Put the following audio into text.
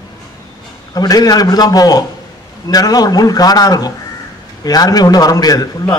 அப்போ டெய்லி நாங்கள் இப்படி தான் போவோம். இந்த இடம்லாம் ஒரு முள் காடாக இருக்கும், யாருமே உள்ளே வர முடியாது. ஃபுல்லாக.